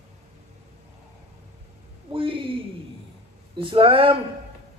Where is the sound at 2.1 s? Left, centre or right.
Centre.